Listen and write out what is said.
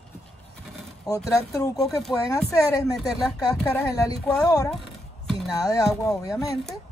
Otro truco que pueden hacer es meter las cáscaras en la licuadora, sin nada de agua obviamente.